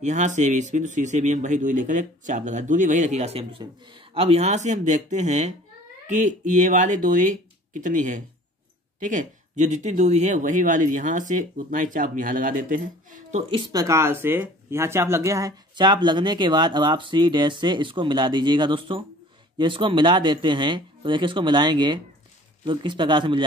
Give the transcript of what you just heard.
यहाँ से भी इस बिंदु सी से भी हम वही दूरी लेकर एक चाप लगा, दूरी वही रखिएगा same to same. अब यहाँ से हम देखते हैं कि ये वाली दूरी कितनी है, ठीक है, जो जितनी दूरी है वही वाली यहाँ से उतना ही चाप यहाँ लगा देते हैं। तो इस प्रकार से यहाँ चाप लग गया है। चाप लगने के बाद अब आप सी डैश से इसको मिला दीजिएगा दोस्तों। ये इसको मिला देते हैं तो देखिए इसको मिलाएंगे तो किस प्रकार से मिल जाएगा।